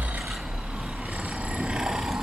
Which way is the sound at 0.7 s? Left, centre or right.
Centre.